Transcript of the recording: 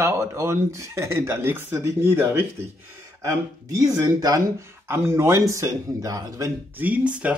Und da legst du dich nieder, richtig. Die sind dann am 19. da. Also wenn Dienstag